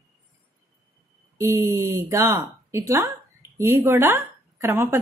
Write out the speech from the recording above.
ఈగ. ఇట్లా ఈ కూడా క్రమ.